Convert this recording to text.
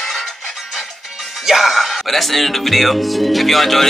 Yeah. But that's the end of the video. If y'all enjoyed